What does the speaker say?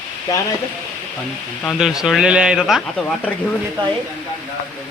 काय आणायचं? तांदूळ सोडलेले आहेत आता. आता वॉटर घेऊन येत आहे.